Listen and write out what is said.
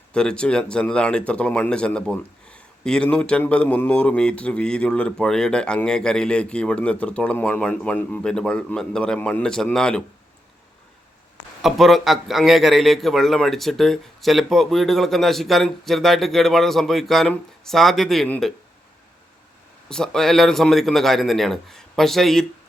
തെറിച്ച് ചെന്നതാണ് ഇത്രത്തോളം മണ്ണ് ചെന്നപ്പോൾ. 250-300 മീറ്റർ വീതിയുള്ളൊരു പുഴയുടെ അങ്ങേക്കരയിലേക്ക് ഇവിടുന്ന് എത്രത്തോളം പിന്നെ എന്താ പറയുക, മണ്ണ് ചെന്നാലും അപ്പുറം അങ്ങേക്കരയിലേക്ക് വെള്ളമടിച്ചിട്ട് ചിലപ്പോൾ വീടുകളൊക്കെ നശിക്കാനും ചെറുതായിട്ട് കേടുപാടുകൾ സംഭവിക്കാനും സാധ്യതയുണ്ട്. എല്ലാവരും സമ്മതിക്കുന്ന കാര്യം തന്നെയാണ്. പക്ഷേ ഈ